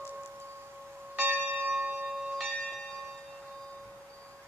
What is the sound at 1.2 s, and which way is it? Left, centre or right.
Church bell, right.